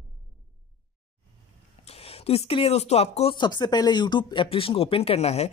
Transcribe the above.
तो इसके लिए दोस्तों आपको सबसे पहले YouTube application को ओपन करना है।